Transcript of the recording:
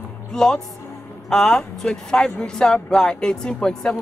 Plots are 25 meter by 18.7.